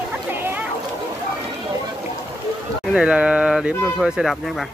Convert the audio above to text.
Cái này là điểm thuê xe đạp nha các bạn.